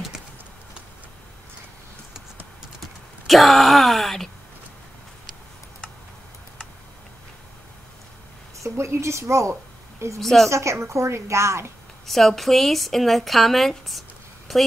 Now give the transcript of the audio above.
God! So what you just wrote is we suck at recording God. So please, in the comments, please.